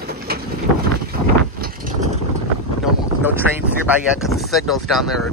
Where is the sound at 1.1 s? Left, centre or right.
Right.